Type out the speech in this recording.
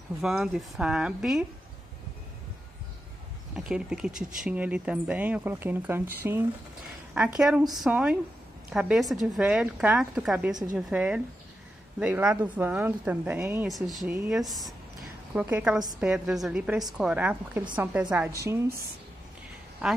Vando e Fabi. Aquele piquititinho ali também, eu coloquei no cantinho. Aqui era um sonho, cabeça de velho, cacto cabeça de velho. Veio lá do Vando também, esses dias. Coloquei aquelas pedras ali para escorar, porque eles são pesadinhos.